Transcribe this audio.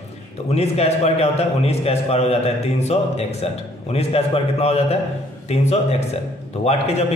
तो 19 का स्क्वायर क्या होता है, 19 का स्क्वायर हो जाता है 361। 19 का स्क्वायर कितना हो जाता है, 361। तो वाट के जब